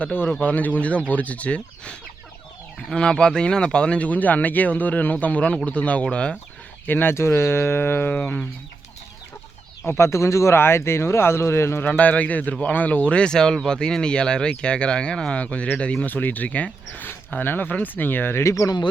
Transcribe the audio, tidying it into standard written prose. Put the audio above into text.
கிட்டத்தட்ட ஒரு 15 குஞ்சு தான் பொரிச்சிச்சு. நான் பார்த்தீங்கன்னா அந்த 15 குஞ்சு அன்றைக்கே வந்து ஒரு 150 ரூபான்னு கொடுத்துருந்தா கூட என்னாச்சு, ஒரு 10 குஞ்சுக்கு ஒரு 1500, அதில் ஒரு 700, 2000 ரூபாய்க்கு தான் விற்றுருப்போம். ஆனால் அதில் ஒரே சேவல் பார்த்தீங்கன்னா இன்றைக்கி 7000 ரூபாய்க்கு கேட்குறாங்க. நான் கொஞ்சம் ரேட் அதிகமாக சொல்லிகிட்டு இருக்கேன். அதனால் ஃப்ரெண்ட்ஸ், நீங்கள் ரெடி பண்ணும்போது.